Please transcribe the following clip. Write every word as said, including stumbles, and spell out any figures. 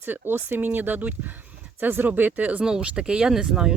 Оси мені дадуть це зробити. Знову ж таки, я не знаю.